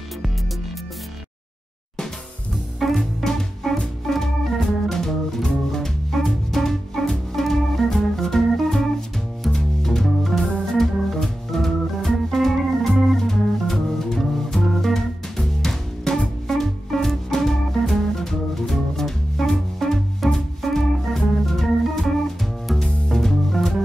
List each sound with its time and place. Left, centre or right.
2.5 s music: centre
4.1 s organ: centre
5.7 s music: centre
10.0 s music: centre
10.7 s organ: centre
12.5 s organ: centre
14.1 s music: centre
16.0 s music: centre
16.5 s music: centre
21.5 s organ: centre
23.0 s music: centre